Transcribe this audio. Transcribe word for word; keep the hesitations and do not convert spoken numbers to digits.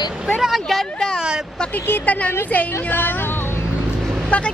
Pero ang ganda. Pakikita namin sa inyo. Pakikita.